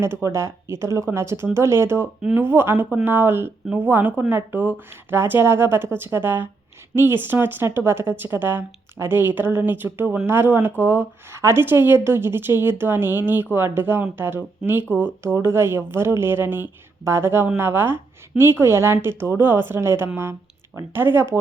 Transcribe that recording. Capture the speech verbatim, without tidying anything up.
కూడా ఇతరులకు నచ్చుతుందో లేదో నువ్వు అనుకున్నా నువ్వు అనుకున్నట్టు రాజాలాగా బతకొచ్చు కదా, నీ ఇష్టం వచ్చినట్టు బతకచ్చు కదా. అదే ఇతరులు నీ చుట్టూ ఉన్నారు అనుకో, అది చెయ్యొద్దు ఇది చెయ్యొద్దు అని నీకు అడ్డుగా ఉంటారు. నీకు తోడుగా ఎవ్వరూ లేరని బాధగా ఉన్నావా? నీకు ఎలాంటి తోడు అవసరం లేదమ్మా. ఒంటరిగా పో.